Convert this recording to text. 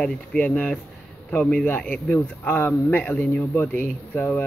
Studied to be a nurse, told me that it builds metal in your body. So.